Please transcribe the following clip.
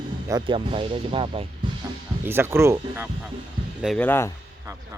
เดี๋ยวเตรียมไปเดี๋ยวจะพาไป ครับ อีกสักครู่ ครับครับ ได้เวลา ครับครับ